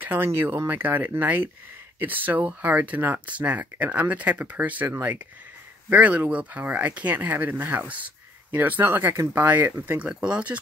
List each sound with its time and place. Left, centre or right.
0.0 s speech: right